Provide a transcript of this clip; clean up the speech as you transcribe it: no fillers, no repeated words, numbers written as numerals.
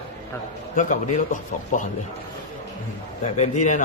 ครับ เท่ากับวันนี้เราตก2 ปอนด์เลย แต่เต็มที่แน่นอน